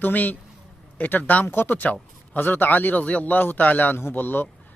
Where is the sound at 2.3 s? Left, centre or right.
Left.